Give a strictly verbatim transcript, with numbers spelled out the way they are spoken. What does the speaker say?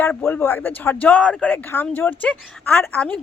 আর বলবো, একদম ঝরঝর করে ঘাম ঝরছে। আর আমি।